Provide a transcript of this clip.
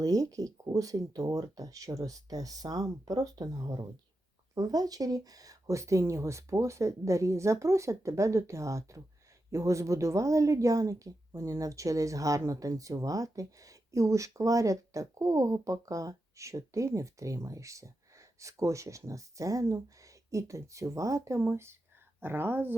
Великий кусень торта, що росте сам просто на городі. Ввечері гостинні господарі запросять тебе до театру. Його збудували льодяники, вони навчились гарно танцювати і ушкварять такого гопака, що ти не втримаєшся. Скочиш на сцену і танцюватимеш разом.